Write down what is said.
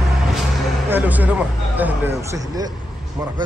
أهلا وسهلا مرحبا، أهلا وسهلا مرحبا.